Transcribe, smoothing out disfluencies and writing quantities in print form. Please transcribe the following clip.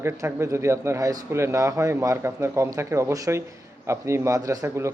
থাকবে, যদি আপনার হাই স্কুলে না হয়, মার্ক আপনার কম থাকে, অবশ্যই আপনি মাদ্রাসাগুলো।